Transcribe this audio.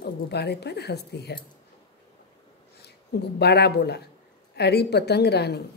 और गुब्बारे पर हंसती है। गुब्बारा बोला, अरे पतंग रानी,